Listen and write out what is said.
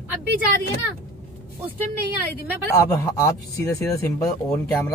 अब भी जा रही है ना, उस टाइम नहीं आ रही थी मैं। अब आप सीधा सीधा simple on camera.